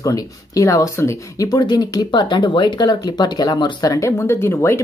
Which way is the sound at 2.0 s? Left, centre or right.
Left.